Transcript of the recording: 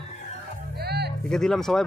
একে দিলাম সবাই।